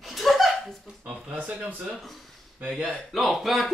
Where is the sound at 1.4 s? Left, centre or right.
Right.